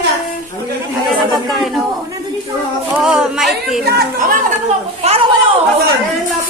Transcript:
Ayan ang pagkain, oh. Oo, maitim. Para wala.